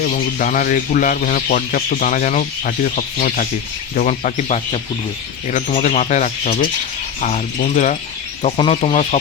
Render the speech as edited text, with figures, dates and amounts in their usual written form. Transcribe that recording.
এবং দানা রেগুলার যেন পর্যাপ্ত দানা যেন পাখিদের সবসময় থাকে যখন পাখির বাচ্চা ফুটবে, এটা তোমাদের মাথায় রাখতে হবে। আর বন্ধুরা, তখনও তোমরা সব।